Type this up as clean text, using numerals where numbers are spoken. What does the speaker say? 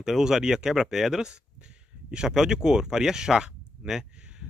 Então eu usaria quebra-pedras e chapéu de couro, faria chá, né?